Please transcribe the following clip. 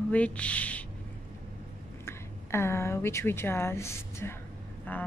Which we just